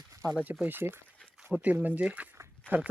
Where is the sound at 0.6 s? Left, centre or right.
Right.